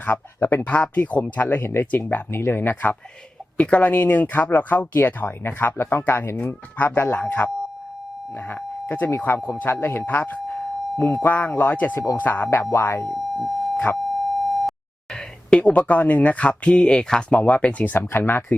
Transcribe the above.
ครับและเป็นภาพที่คมชัดและเห็นได้จริงแบบนี้เลยนะครับ อีกกรณีหนึ่งครับเราเข้าเกียร์ถอยนะครับ เราต้องการเห็นภาพด้านหลังครับ นะฮะก็จะมีความคมชัดและเห็นภาพ มุมกว้าง 170 องศาแบบ wide ครับ อีกอุปกรณ์หนึ่งนะครับที่ A-Class มองว่าเป็นสิ่งสำคัญมากคือ